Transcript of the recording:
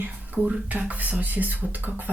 Kurczak w sosie słodko-kwaśnym.